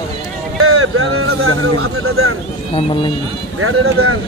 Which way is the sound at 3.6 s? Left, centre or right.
Right.